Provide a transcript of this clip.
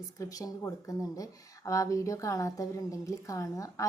ഡിസ്ക്രിപ്ഷനിൽ കൊടുക്കുന്നുണ്ട്. അപ്പോൾ ആ വീഡിയോ കാണാത്തവരുണ്ടെങ്കിൽ കാണുക. ആ.